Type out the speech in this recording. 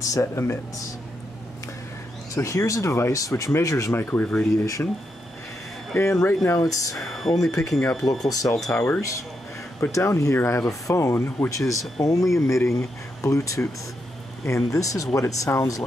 Set emits. So here's a device which measures microwave radiation, and right now it's only picking up local cell towers, but down here I have a phone which is only emitting Bluetooth, and this is what it sounds like.